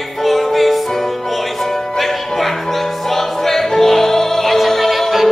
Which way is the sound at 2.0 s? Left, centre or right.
Centre.